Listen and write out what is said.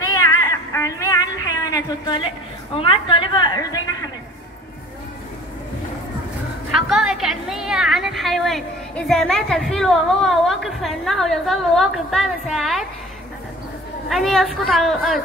علمية عن الحيوانات ومع الطالبة رودينا حماد. حقائق علمية عن الحيوان. إذا مات الفيل وهو واقف فإنه يظل واقف بعد ساعات أن يسقط على الأرض.